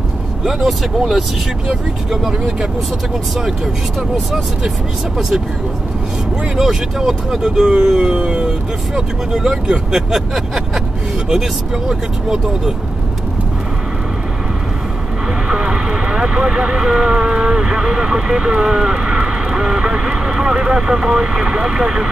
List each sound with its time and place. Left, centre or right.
0.4 s speech: centre
6.5 s speech: centre
11.9 s speech: centre
15.4 s speech: centre